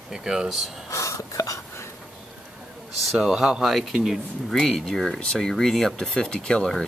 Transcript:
It goes. So how high can you read? You're reading up to 50 kilohertz.